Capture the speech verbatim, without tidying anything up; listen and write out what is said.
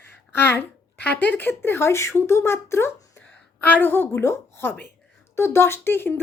আর ঠাটের ক্ষেত্রে হয় শুধুমাত্র আরোহগুলো হবে। তো দশটি হিন্দু।